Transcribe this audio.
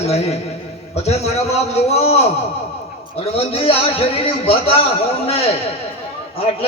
નહીં. પછી મારા બાપ જુઓ, હનુમાનજી આ શરીર ઉભા હતા હોમને આટલે.